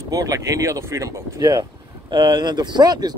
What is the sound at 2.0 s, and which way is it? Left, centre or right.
Speech, right.